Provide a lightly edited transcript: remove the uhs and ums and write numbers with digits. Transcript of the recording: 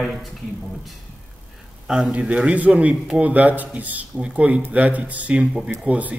Keyboard. And the reason we call it that it's simple because